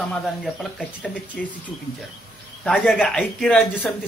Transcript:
సమాధానం చెప్పాలి, ఖచ్చితంగా చేసి చూపించారు. తాజాగా ఐక్యరాజ్య సమితి.